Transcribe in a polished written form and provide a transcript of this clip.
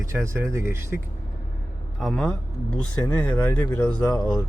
Geçen sene de geçtik. Ama bu sene herhalde biraz daha ağır.